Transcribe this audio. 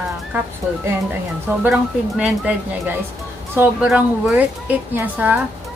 Capsule. And ayan, sobrang pigmented niya, guys. Sobrang worth it niya sa